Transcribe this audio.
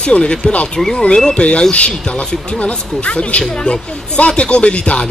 Che peraltro l'Unione Europea è uscita la settimana scorsa dicendo: fate come l'Italia.